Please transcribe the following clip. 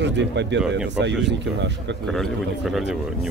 День Победы, да, это нет, союзники наши. Как королева, не королева, не.